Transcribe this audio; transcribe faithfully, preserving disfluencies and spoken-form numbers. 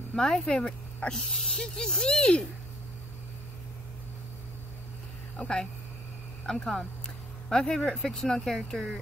My favorite... Okay, I'm calm. My favorite fictional character